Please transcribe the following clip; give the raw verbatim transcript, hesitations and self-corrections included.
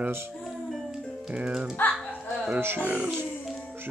Is. And there she is.